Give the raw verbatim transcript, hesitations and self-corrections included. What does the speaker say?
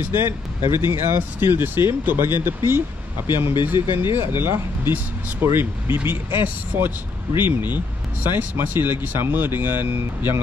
That, everything else still the same. Untuk bahagian tepi, apa yang membezakan dia adalah this sport rim. B B S forged rim ni size masih lagi sama dengan yang.